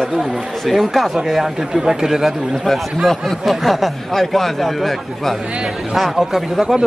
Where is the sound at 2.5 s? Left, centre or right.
Centre.